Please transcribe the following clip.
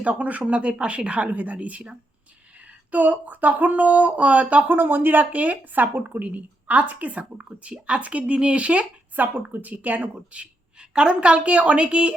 তখনও সোমনাথের পাশে ঢাল হয়ে দাঁড়িয়েছিলাম। তো তখনও মন্দিরাকে সাপোর্ট করিনি, আজকে সাপোর্ট করছি। আজকের দিনে এসে সাপোর্ট করছি। কেন করছি? কারণ কালকে অনেকেই